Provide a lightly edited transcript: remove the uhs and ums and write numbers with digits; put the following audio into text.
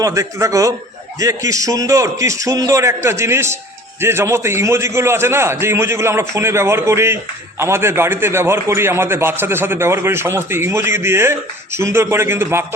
তোমরা দেখতে থাকো যে কি সুন্দর, কি সুন্দর একটা জিনিস। যে সমস্ত ইমোজিগুলো আছে না, যে ইমোজিগুলো আমরা ফোনে ব্যবহার করি, আমাদের বাড়িতে ব্যবহার করি, আমাদের বাচ্চাদের সাথে ব্যবহার করি, সমস্ত ইমোজি দিয়ে সুন্দর করে কিন্তু।